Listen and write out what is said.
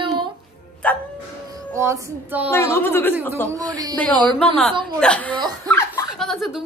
짠! 와, 진짜. 나 이거 너무 두고 싶었어. 눈물이 내가 얼마나 글썽거리고요. 아, 나 진짜.